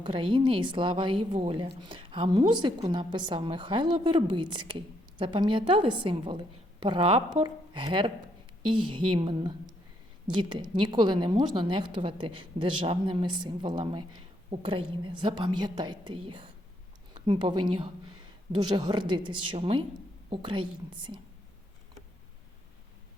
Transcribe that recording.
України і слава і воля. А музику написав Михайло Вербицький. Запам'ятали символи? Прапор, герб і гімн. Діти, ніколи не можна нехтувати державними символами України. Запам'ятайте їх. Ми повинні дуже гордитись, що ми українці.